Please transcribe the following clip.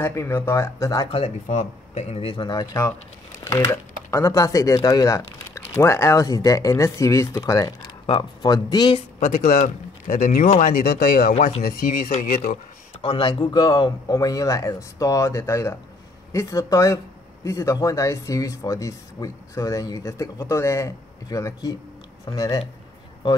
Happy Meal toy, because I collect before back in the days when I was a child. On the plastic they tell you like what else is there in the series to collect. But for this particular, like the newer one, they don't tell you like what's in the series, so you have to online Google or when you're like at a store, they tell you that this is the toy, this is the whole entire series for this week. So then you just take a photo there if you want to keep something like that. Or